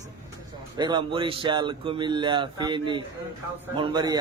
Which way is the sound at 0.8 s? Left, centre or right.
Centre.